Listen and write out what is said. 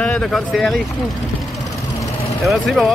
Da kannst du herrichten. Ja, was lieber.